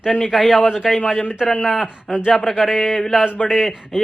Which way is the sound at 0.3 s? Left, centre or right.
Centre.